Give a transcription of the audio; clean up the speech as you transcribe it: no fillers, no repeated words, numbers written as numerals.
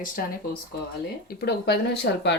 ఎక్స్ట్రానే పోసుకోవాలి. ఇప్పుడు ఒక 10 నిమిషాల పాటు.